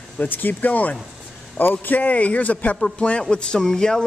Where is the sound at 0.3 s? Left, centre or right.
Left.